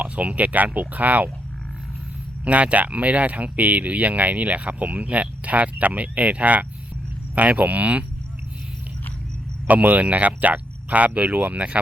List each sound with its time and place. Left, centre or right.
0.0 s speech: right
2.4 s speech: right
9.6 s speech: right